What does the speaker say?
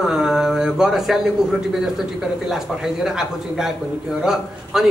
गएर स्यालले कुखुरो टिपे जस्तो टिपेर त्यो लास पठाइदिएर आफू चाहिँ गायब हुने र अनि।